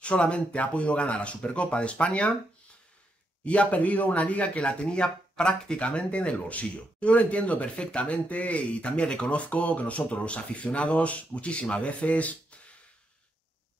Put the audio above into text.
Solamente ha podido ganar la Supercopa de España y ha perdido una liga que la tenía prácticamente en el bolsillo. Yo lo entiendo perfectamente y también reconozco que nosotros los aficionados muchísimas veces